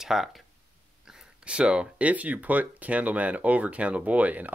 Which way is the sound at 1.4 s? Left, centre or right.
Right.